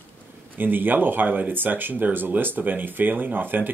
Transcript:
In the yellow highlighted section, there is a list of any failing